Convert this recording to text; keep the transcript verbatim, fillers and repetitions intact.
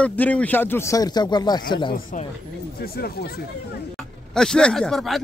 الدريويش عنده الصير تا الله يحسن العون. سير سير أخويا سير. اشنا هي؟